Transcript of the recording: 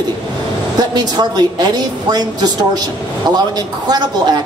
That means hardly any frame distortion, allowing incredible